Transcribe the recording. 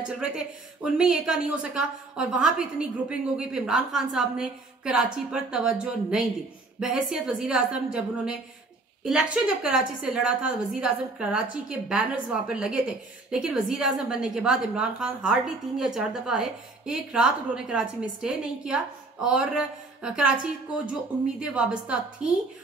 चल रहे थे, उनमें एका नहीं हो सका और वहां पे इतनी ग्रुपिंग हो गई। फिर इमरान खान साहब ने कराची पर तवज्जो नहीं दी। बहैसियत वज़ीर आज़म जब उन्होंने इलेक्शन जब कराची से लड़ा था, वज़ीर आज़म कराची के बैनर्स वहां पर लगे थे, लेकिन वज़ीर आज़म बनने के बाद इमरान खान हार्डली 3 या 4 दफ़ा आए, एक रात उन्होंने कराची में स्टे नहीं किया और कराची को जो उम्मीदें वाबस्ता थीं।